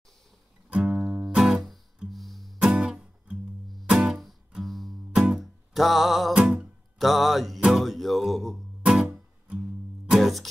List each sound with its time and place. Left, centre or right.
0.7 s music: centre
2.7 s music: centre